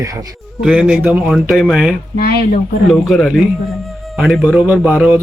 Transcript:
Train एकदम on time आहे. नाही, लवकर आली. लवकर आली. लवकर आली. आणि बरोबर 12.